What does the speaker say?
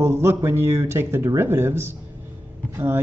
Look, when you take the derivatives,